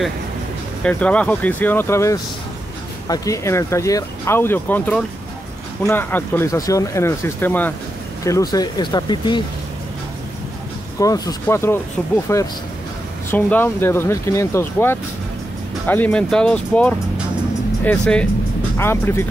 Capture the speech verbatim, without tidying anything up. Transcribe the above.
El trabajo que hicieron otra vez aquí en el taller Audio Control, una actualización en el sistema que luce esta P T con sus cuatro subwoofers Sundown de dos mil quinientos watts, alimentados por ese amplificador.